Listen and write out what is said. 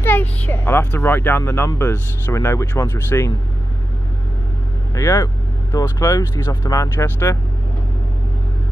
Station. I'll have to write down the numbers so we know which ones we've seen. There you go. Door's closed. He's off to Manchester.